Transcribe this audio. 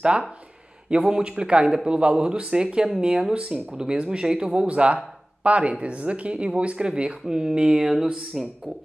Tá? E eu vou multiplicar ainda pelo valor do c, que é menos 5. Do mesmo jeito, eu vou usar parênteses aqui e vou escrever menos 5.